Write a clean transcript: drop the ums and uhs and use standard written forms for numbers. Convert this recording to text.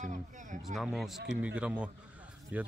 Znamo s kim igramo.